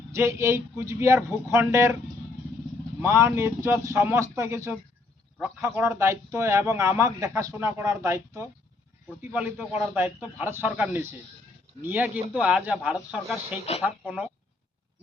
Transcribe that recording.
যে এই কুচবিহার ভূখণ্ডের মান ইজ্জত সমস্ত কিছু রক্ষা করার দায়িত্ব এবং আমাক দেখাশোনা করার দায়িত্ব, প্রতিপালিত করার দায়িত্ব ভারত সরকার নিয়েছে। নিয়ে কিন্তু আজ ভারত সরকার সেই কথার কোনো।